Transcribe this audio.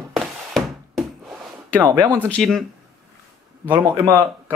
Genau, wir haben uns entschieden, warum auch immer,